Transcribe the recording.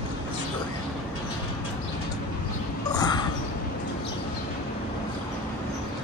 (no speech)